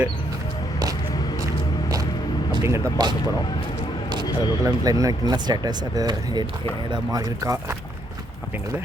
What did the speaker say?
அப்படிங்கிறத பார்க்க போகிறோம். அது கிளைமேட்டில் என்ன ஸ்டேட்டஸ், அது எதாவது மாறி இருக்கா அப்படிங்கிறத.